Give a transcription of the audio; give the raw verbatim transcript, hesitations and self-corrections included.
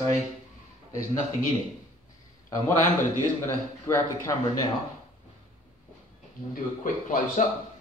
Say there's nothing in it. And what I am gonna do is I'm gonna grab the camera now and do a quick close-up.